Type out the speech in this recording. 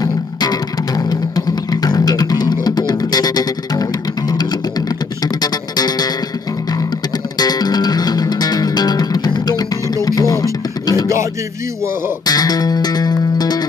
You don't need no overdose. All you need is the Holy Ghost. You don't need no drugs. Let God give you a hug.